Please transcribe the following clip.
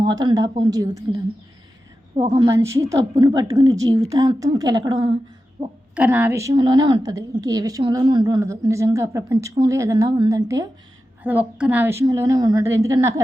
మోత ఉండాపోను జీవితంలో. ఒక మనిషి తప్పును పట్టుకుని జీవితాంతం కెలకడం ఒక్క నా విషయంలోనే ఉంటుంది, ఇంకే విషయంలోనూ ఉండి ఉండదు. నిజంగా ప్రపంచంలో ఏదన్నా ఉందంటే అది ఒక్క నా విషయంలోనే ఉండి ఉంటుంది. ఎందుకంటే నాకు.